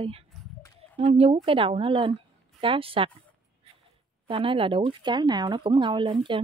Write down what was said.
Nó nhú cái đầu nó lên, cá sặc. Ta nói là đủ cá nào nó cũng ngoi lên hết trơn.